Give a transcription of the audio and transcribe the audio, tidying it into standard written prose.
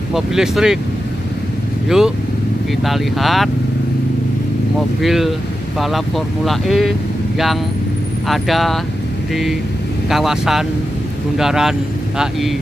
Mobil listrik. Yuk kita lihat mobil balap Formula E yang ada di kawasan Bundaran HI.